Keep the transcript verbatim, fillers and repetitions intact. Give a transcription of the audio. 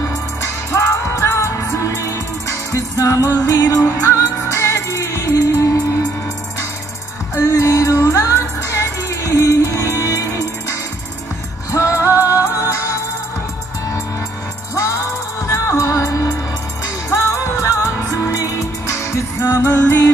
Hold on to me, 'cause I'm a little unsteady, a little unsteady. Hold, hold on, hold on to me, 'cause I'm a little.